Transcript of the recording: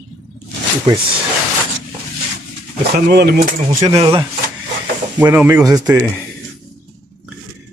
Y pues está nueva, ni modo que no funcione, ¿verdad? Bueno, amigos.